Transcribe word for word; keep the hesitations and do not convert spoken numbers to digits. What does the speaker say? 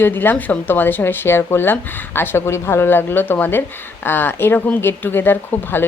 দিলাম, তোমাদের সঙ্গে শেয়ার করলাম। আশা করি ভালো লাগলো তোমাদের। এরকম গেট টুগেদার খুব ভালো।